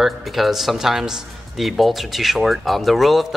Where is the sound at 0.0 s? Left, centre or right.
Centre.